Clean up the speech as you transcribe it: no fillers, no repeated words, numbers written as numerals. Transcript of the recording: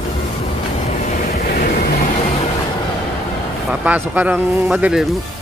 Papasok ka ng madilim.